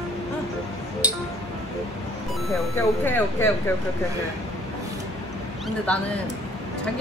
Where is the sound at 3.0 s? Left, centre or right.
Centre.